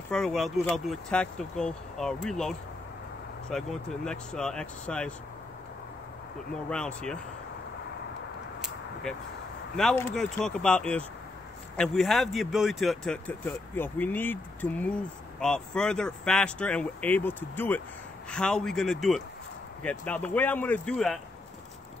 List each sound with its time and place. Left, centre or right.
0.1 s speech: centre
6.7 s speech: centre
9.8 s speech: centre